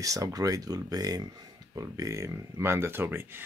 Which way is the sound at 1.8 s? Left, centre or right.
Right.